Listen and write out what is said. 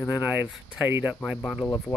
And then I've tidied up my bundle of